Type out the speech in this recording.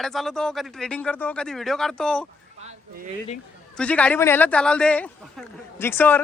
गाड्या चालवतो, कधी ट्रेडिंग करतो, कधी व्हिडिओ काढतो. एडिटिंग. तुझी गाडी पण यायला चालायला दे जिक्सर.